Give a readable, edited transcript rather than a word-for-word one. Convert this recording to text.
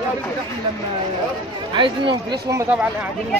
لما عايز منهم فلوس، هم طبعا قاعدين.